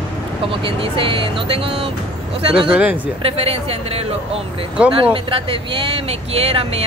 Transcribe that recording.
Como quien dice, no tengo, o sea, preferencia. No, preferencia entre los hombres. ¿Cómo? Total, me trate bien, me quiera, me